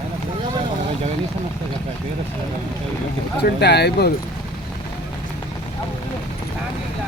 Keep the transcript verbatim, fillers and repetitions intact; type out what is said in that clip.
జగదీశ్ వస్తుంది. పేరు వస్తుంది. చుంటే అయిపోదు.